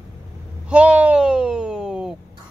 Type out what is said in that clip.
Oh.